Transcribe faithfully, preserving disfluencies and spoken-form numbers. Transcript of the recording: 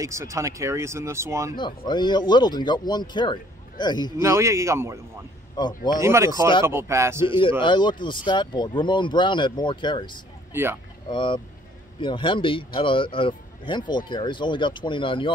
A ton of carries in this one. No, I mean, you know, Littleton got one carry. Yeah, he, he, no, yeah, he got more than one. Oh, well, he might have caught a couple passes. He, but... I looked at the stat board. Ramon Brown had more carries. Yeah. Uh, you know, Hemby had a, a handful of carries, only got twenty-nine yards.